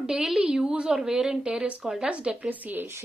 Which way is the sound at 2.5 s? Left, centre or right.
Right.